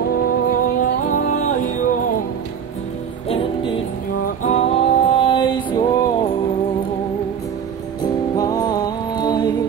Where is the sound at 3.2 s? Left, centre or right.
Left.